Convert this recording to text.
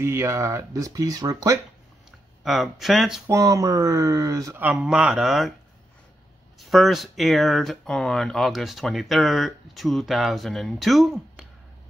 This piece real quick. Transformers Armada first aired on August 23rd, 2002.